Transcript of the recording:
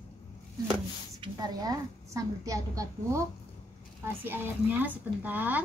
Sebentar ya, sambil diaduk-aduk, kasih airnya sebentar.